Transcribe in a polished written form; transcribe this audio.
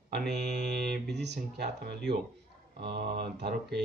અને બીજી સંખ્યા તમે લ્યો, ધારો કે.